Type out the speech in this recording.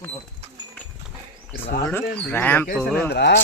చూడు ర్యాంపు.